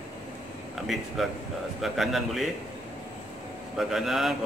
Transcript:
Ambil sebelah kanan boleh. Sebelah kanan.